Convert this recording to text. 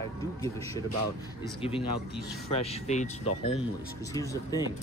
I do give a shit about is giving out these fresh fades to the homeless. Because here's the thing.